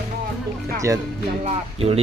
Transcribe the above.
ก็จะ อยู่ริ